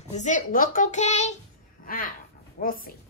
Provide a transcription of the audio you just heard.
Does it look okay? I don't know. We'll see.